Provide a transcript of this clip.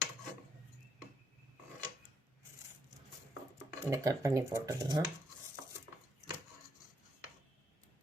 இதை கட் பண்ணி போட்டுடலாம்.